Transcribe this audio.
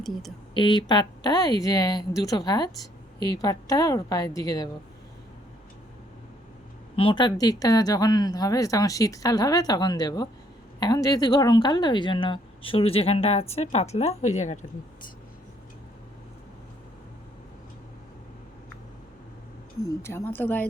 দিয়ে দাও। এই পাটটা, এই যে দুটো ভাঁজ, এই পাটটা ওর পায়ের দিকে দেবো। মোটার দিকটা যখন হবে, তখন শীতকাল হবে, তখন দেবো। এখন যেহেতু গরমকাল, ওই জন্য সরু যেখানটা আছে পাতলা ওই জায়গাটা দিচ্ছি। জামা তো গায়ে।